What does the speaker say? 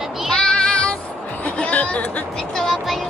Adiós. Adiós. Esto va para